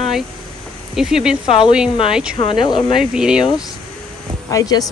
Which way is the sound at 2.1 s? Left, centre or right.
Centre.